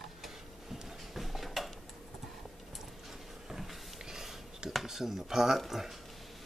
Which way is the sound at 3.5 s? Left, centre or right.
Centre.